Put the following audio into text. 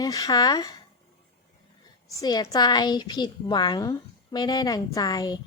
นะคะ เสียใจผิดหวังไม่ได้ดังใจ